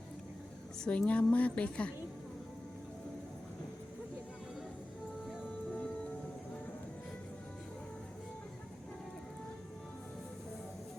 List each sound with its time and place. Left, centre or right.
0.9 s speech: left